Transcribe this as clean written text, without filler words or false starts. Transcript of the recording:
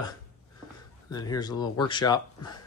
And then here's a little workshop.